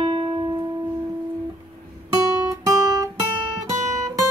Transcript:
(no speech)